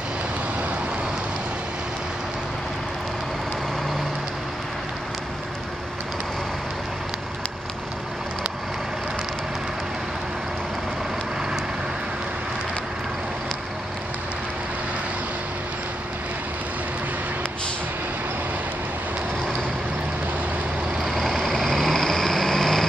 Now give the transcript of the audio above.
(no speech)